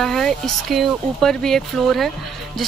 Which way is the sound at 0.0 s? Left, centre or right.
Centre.